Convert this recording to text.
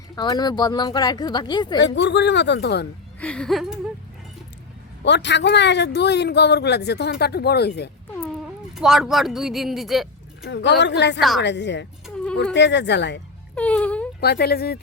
আমার নামে বদনাম করা আর কিছু বাকি আছে? ওই গুড়গুড়ির মতন তখন। ওর ঠাকুমা এসে 2 দিন গোবর গুলা দিছে, তখন তো একটু বড় হয়েছে। পর পর 2 দিন দিছে। গোবর গুলায় স্নান করে দিছে ওর তেজের জ্বালায়। কয় তাহলে যদি।